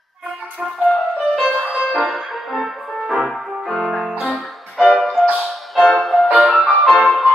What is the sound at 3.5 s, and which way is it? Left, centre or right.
Music, centre.